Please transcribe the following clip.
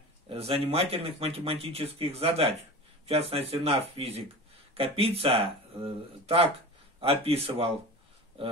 Занимательных математических задач. В частности, наш физик Капица так описывал.